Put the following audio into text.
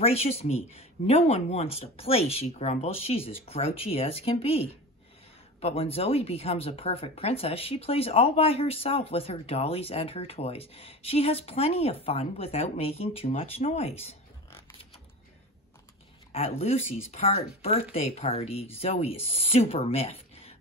Gracious me, no one wants to play, she grumbles. She's as grouchy as can be. But when Zoe becomes a perfect princess, she plays all by herself with her dollies and her toys. She has plenty of fun without making too much noise. At Lucy's birthday party, Zoe is super miffed.